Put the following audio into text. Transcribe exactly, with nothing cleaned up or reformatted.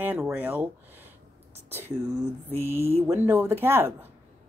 Rail to the window of the cab.